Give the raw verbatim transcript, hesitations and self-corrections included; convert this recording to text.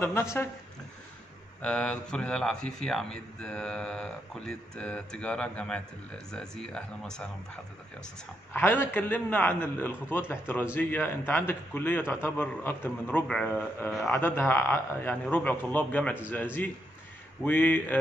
بنفسك. آه، دكتور هلال عفيفي، عميد آه، كلية آه، تجارة جامعة الزقازيق. أهلا وسهلا بحضرتك يا أستاذ حمد. حضرتك اتكلمنا عن الخطوات الاحترازية. أنت عندك الكلية تعتبر أكثر من ربع عددها، يعني ربع طلاب جامعة الزقازيق. و.